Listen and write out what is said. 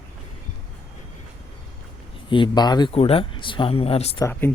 ఈ బావి కూడా స్వామివారు.